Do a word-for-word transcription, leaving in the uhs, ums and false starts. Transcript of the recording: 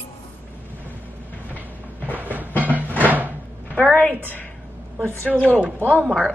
All right, let's do a little Walmart.